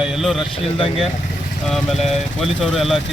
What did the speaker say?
ಎಲ್ಲೂ ರಶ್ ಇಲ್ದಂಗೆ, ಆಮೇಲೆ ಪೊಲೀಸವರು ಎಲ್ಲ.